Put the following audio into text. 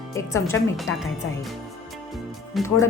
1 चमचा मीठ टाकायचं आहे. थोडं.